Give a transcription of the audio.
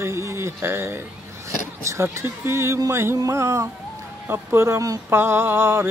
रही है। छठ की महिमा अपरंपार।